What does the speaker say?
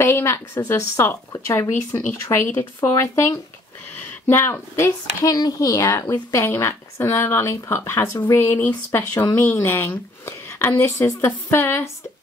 Baymax as a sock, which I recently traded for, I think. Now, this pin here with Baymax and the lollipop has really special meaning. And this is the first